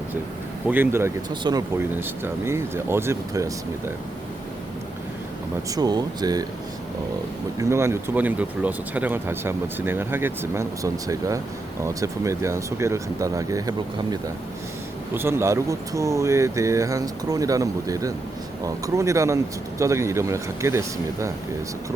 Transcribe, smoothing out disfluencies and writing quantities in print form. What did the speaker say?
이제 고객님들에게 첫 선을 보이는 시점이 이제 어제부터였습니다. 아마 추후 이제 뭐 유명한 유튜버님들 불러서 촬영을 다시 한번 진행을 하겠지만 우선 제가 제품에 대한 소개를 간단하게 해볼까 합니다. 우선 라르고2에 대한 크론이라는 모델은 크론이라는 독자적인 이름을 갖게 됐습니다. 그래서.